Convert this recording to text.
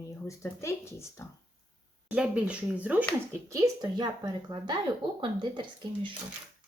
Густоти тісто. Для більшої зручності тісто я перекладаю у кондитерський мішок.